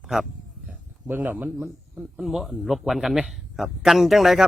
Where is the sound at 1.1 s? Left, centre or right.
Right.